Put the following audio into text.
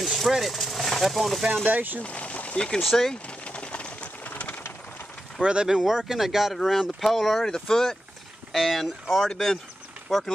Spread it up on the foundation. You can see where they've been working. They got it around the pole already, the foot, and already been working.